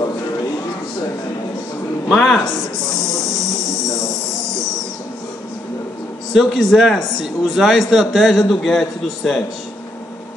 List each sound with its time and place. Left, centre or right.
2.0 s a man's voice: centre
2.9 s insect: right
6.3 s a man's voice: centre